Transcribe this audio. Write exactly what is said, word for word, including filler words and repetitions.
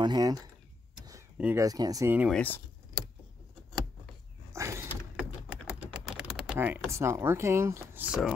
One hand. You guys can't see anyways. Alright, it's not working, so.